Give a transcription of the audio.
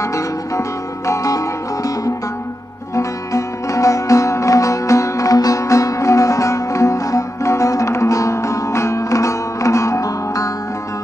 (no speech)